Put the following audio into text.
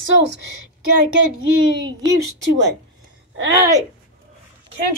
Souls. Gotta get you used to it. Hey, can't.